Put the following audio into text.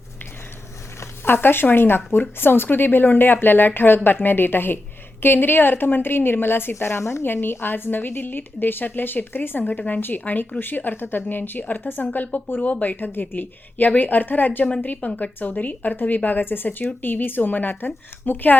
आकाशवाणी नागपूर. संस्कृती भेलोंडे आपल्याला ठळक बातम्या देत आहे. केंद्रीय अर्थमंत्री निर्मला सीतारामन यांनी आज नवी दिल्लीत देशातल्या शेतकरी संघटनांची आणि कृषी अर्थतज्ज्ञांची अर्थसंकल्पपूर्व बैठक घेतली. यावेळी अर्थराज्यमंत्री पंकज चौधरी, अर्थ विभागाचे सचिव TV Somanathan, मुख्य.